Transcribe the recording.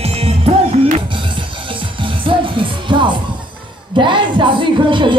Stop. Dance, incrocio.